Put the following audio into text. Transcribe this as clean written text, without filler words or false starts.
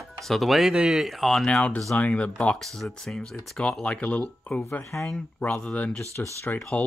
So the way they are now designing the boxes, it seems, it's got like a little overhang rather than just a straight hole.